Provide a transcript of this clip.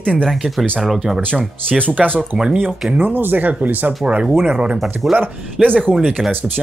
Tendrán que actualizar a la última versión. Si es su caso, como el mío, que no nos deja actualizar por algún error en particular, les dejo un link en la descripción.